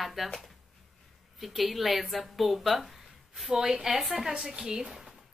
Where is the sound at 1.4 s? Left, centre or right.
Centre.